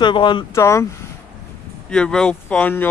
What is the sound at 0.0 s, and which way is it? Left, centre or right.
Speech, centre.